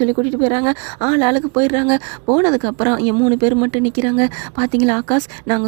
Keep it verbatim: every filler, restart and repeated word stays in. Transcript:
சொல்லி கூட்டிகிட்டு போயிடுறாங்க. ஆள் ஆளுக்கு போயிடுறாங்க. போனதுக்கப்புறம் இங்கே மூணு பேர் மட்டும் நிற்கிறாங்க. பார்த்தீங்களா ஆகாஷ், நாங்கள்.